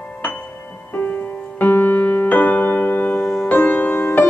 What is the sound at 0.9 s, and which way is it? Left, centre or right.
Music, left.